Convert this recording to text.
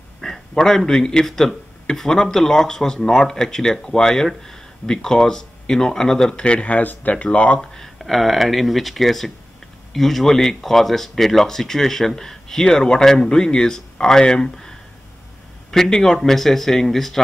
What I am doing, if one of the locks was not actually acquired because another thread has that lock, and in which case it usually causes deadlock situation. Here what I am doing is I am printing out message saying this